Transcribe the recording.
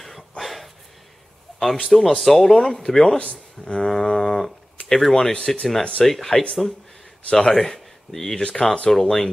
I'm still not sold on them, to be honest. Everyone who sits in that seat hates them, so you just can't sort of lean